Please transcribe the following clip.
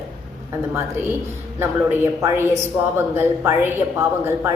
அந்த மாதிரி நம்மளுடைய பழைய சுவாபங்கள், பழைய பாவங்கள்,